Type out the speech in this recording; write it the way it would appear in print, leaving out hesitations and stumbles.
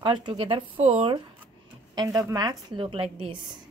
Altogether 4, and the mask look like this.